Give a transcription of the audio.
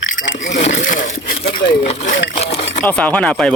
ฝากบ่ได้แล้วกันได้ก็คือว่า เอาฝากหัวหน้าไป